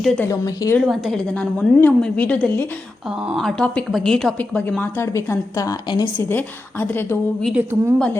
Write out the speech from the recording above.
ವಿಡಿಯೋದಲ್ಲಿ ಒಮ್ಮೆ ಹೇಳುವ ಅಂತ ಹೇಳಿದೆ. ನಾನು ಮೊನ್ನೆ ಒಮ್ಮೆ ವಿಡಿಯೋದಲ್ಲಿ ಆ ಟಾಪಿಕ್ ಬಗ್ಗೆ, ಈ ಟಾಪಿಕ್ ಬಗ್ಗೆ ಮಾತಾಡಬೇಕಂತ ಎನಿಸಿದೆ. ಆದರೆ ಅದು ವಿಡಿಯೋ ತುಂಬ.